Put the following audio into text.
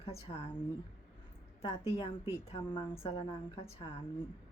gacchāmi. Tatiyampi dhammaṃ saraṇaṃ gacchāmi.